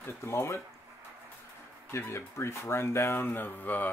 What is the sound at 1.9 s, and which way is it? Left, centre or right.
Speech, left.